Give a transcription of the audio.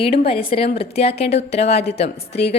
വീടും പരിസരവും വൃത്തിയാക്കേണ്ട ഉത്തരവാദിത്തം സ്ത്രീകൾ.